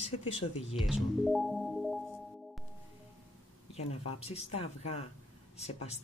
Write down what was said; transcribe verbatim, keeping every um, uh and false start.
Τις οδηγίες μου. Για να βάψεις τα αυγά σε παστέλ.